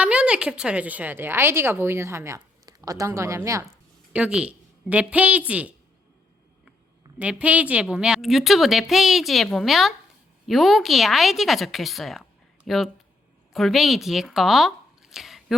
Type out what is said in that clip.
화면을 캡처를 해주셔야 돼요. 아이디가 보이는 화면. 어떤 거냐면 여기 내 페이지에 보면, 유튜브 내 페이지에 보면 여기 아이디가 적혀 있어요. 요 골뱅이 뒤에 거.